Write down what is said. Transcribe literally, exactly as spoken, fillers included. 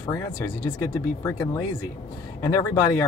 For answers. You just get to be freaking lazy. And everybody